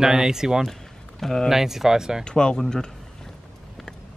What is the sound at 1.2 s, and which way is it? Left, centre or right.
Speech, centre.